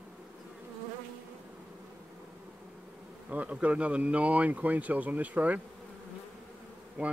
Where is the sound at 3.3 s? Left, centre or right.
Centre.